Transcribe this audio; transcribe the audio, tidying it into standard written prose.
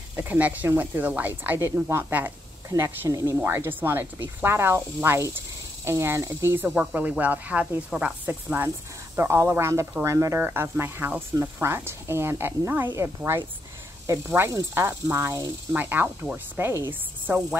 The connection went through the lights. I didn't want that connection anymore. I just wanted to be flat out light, and these have worked really well. I've had these for about 6 months. They're all around the perimeter of my house in the front, and at night it brightens up my outdoor space so well.